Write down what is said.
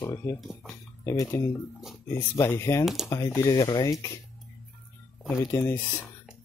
Over here, everything is by hand. I did the rake. Everything is.